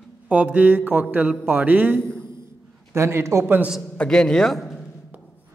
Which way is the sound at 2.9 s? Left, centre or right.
Right.